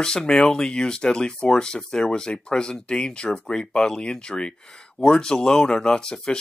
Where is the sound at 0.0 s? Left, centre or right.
Centre.